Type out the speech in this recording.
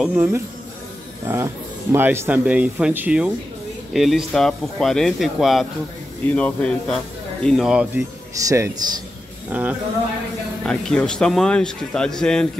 O número, tá? Mas também infantil, ele está por R$ 44,99. Tá? Aqui é os tamanhos que está dizendo que